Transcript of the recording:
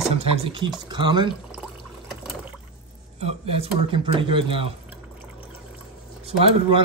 Sometimes it keeps coming. Oh, that's working pretty good now. So I would run